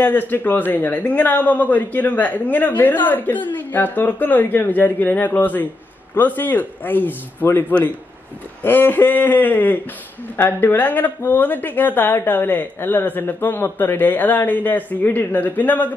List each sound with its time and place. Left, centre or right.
0.0 s speech: left
8.6 s speech: left